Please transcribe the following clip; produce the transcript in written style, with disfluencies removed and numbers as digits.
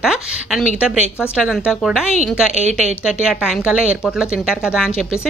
And మిగతా breakfast అదంతా కూడా ఇంకా 8, 8:30 ఆ టైం కల్లా ఎయిర్పోర్ట్లో తింటారు కదా అని చెప్పేసి.